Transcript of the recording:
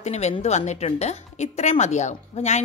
വെന്ത് വന്നിട്ടുണ്ട്. ഇത്രയും മതിയാകും. അപ്പോൾ ഞാൻ